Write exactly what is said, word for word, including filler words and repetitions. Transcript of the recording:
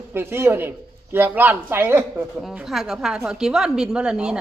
ไปซี่วันนี้เก็บล้านไปเลย อ๋อผ้ากับผ้าทอดกี่ว่อนบินบ่ละนี้น่ะ